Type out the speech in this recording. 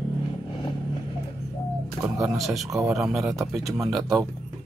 Bukan karena saya suka warna merah, tapi cuma nggak tahu.